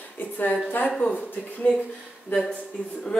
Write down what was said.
It's a type of technique that is